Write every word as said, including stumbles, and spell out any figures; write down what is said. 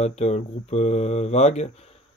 Le groupe euh, Vague.